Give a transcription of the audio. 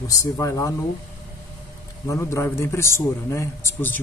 Você vai lá no drive da impressora, né?